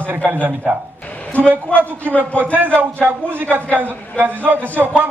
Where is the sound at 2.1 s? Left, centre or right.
Left.